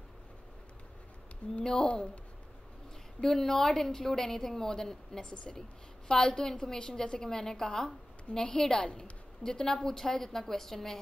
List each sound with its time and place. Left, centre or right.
1.5 s speech: left
3.2 s a woman's voice: centre